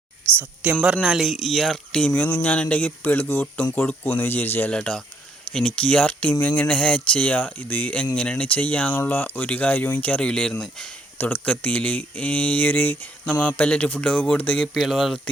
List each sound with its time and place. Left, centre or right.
0.3 s speech: right
1.0 s speech: centre; by 3.9 s left
4.0 s speech: left
4.7 s speech: centre
10.2 s speech: centre
11.2 s speech: left
14.8 s speech: centre